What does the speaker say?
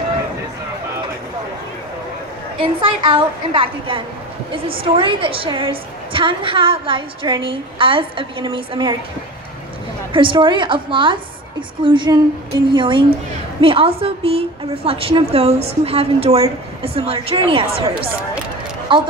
Inside Out and Back Again is a story that shares Thanh Ha Lai's journey as a Vietnamese American. Her story of loss, exclusion, and healing may also be a reflection of those who have endured a similar journey as hers. Although